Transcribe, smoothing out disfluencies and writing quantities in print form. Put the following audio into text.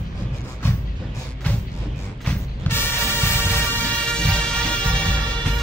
(no speech)